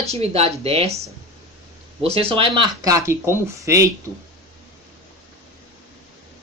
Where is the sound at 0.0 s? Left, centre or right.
Centre.